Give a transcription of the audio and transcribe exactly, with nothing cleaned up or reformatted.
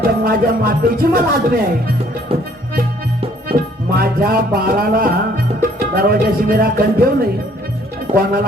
तर माझ्या मातेची मला आज्ञा आहे, माझ्या बाळाला दरवाजाशी मी राखण ठेवू नये कोणाला.